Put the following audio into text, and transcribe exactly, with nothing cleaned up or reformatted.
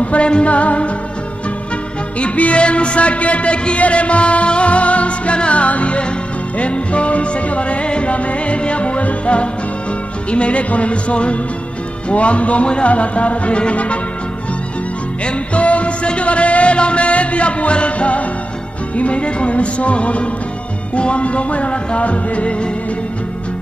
Comprenda y piensa que te quiere más que a nadie, entonces yo daré la media vuelta y me iré con el sol cuando muera la tarde. Entonces yo daré la media vuelta y me iré con el sol cuando muera la tarde.